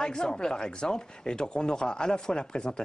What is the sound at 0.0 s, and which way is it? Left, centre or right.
Speech, centre.